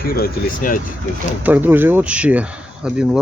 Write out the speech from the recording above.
Или снять. То есть, ну, Так, друзі, от ще один.